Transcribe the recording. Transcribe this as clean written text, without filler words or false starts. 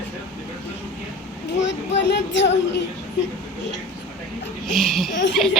भूत बनत जाऊ मी.